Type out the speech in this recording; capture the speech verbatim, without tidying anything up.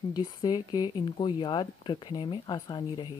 जिससे कि इनको याद रखने में आसानी रहे।